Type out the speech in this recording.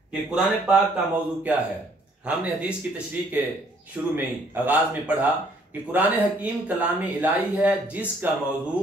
कि कुरान पाक का मौजू क्या है। हमने हदीस की तशरीह के शुरू में आगाज़ में पढ़ा कि कुरान हकीम कलाम इलाही है जिसका मौजू।